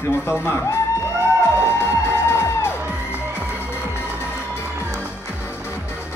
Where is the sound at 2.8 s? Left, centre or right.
Right.